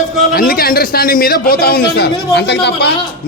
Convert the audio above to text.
అందుకే అండర్స్టాండింగ్ మీద పోతా ఉంది సార్, అంతకు తప్ప.